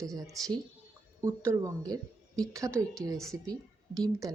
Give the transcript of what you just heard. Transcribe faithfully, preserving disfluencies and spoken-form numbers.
যাচ্ছি উত্তরবঙ্গের বিখ্যাত একটি রেসিপি, ডিম তেলা।